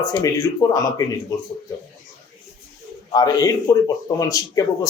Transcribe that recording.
ফ্যামিলির উপর আমাকে নির্ভর করতে হয়। আর এরপরে বর্তমান শিক্ষা ব্যবস্থা।